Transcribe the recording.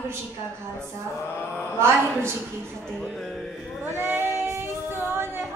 جی کا خالصہ، واہگرو جی کی فتح۔